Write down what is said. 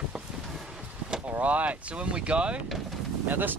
Alright, so in we go. Now this